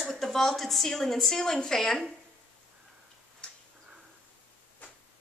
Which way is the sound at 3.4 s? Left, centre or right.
Centre.